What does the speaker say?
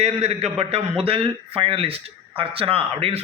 தேர்ந்தெடுக்கப்பட்ட முதல் ஃபைனலிஸ்ட் அர்ச்சனா அப்படின்னு.